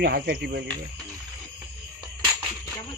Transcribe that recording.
হাতে টিপে দিবে।